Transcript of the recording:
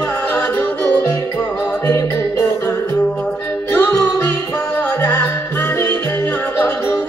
Jugu b'i kɔ i kungo man nɔgɔ. Jugu b'i kɔ da mali jɛɲɔgɔn jugu.